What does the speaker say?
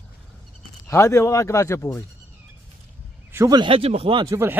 هذه أوراق راجابوري. شوف الحجم اخوان، شوف الحجم.